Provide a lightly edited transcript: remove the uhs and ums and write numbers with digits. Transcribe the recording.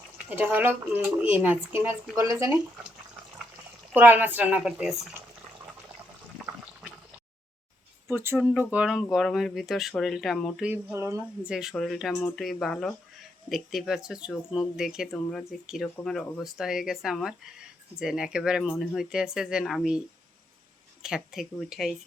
এটা হলো এই মাছ, কি মাছ বলে জানি, কোরাল মাছ রান্না করতে আছি। প্রচণ্ড গরম, গরমের ভিতর শরীরটা মোটেই ভালো না, যে শরীরটা মোটেই ভালো। দেখতেই পাচ্ছ চোখ মুখ দেখে তোমরা যে কীরকমের অবস্থা হয়ে গেছে আমার, যে একেবারে মনে হইতে আছে যে আমি ক্ষেত থেকে উঠে আইছি।